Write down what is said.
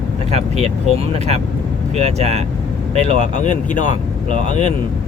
นะครับเพจผมนะครับ เพื่อจะไปหลอกเอาเงินพี่น้อง หลอกเอาเงิน